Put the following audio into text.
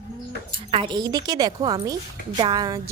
আর এই দিকে দেখো আমি।